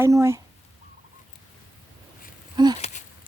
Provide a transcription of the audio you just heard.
หน่วย นั่นน่ะ